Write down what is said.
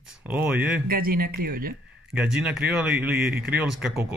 Ovo je Gallina criolla. Gallina criolla ili kriolska.